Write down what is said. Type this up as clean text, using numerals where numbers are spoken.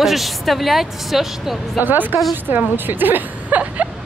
Можешь вставлять все, что захочешь. Ага, скажу, что я мучаю тебя.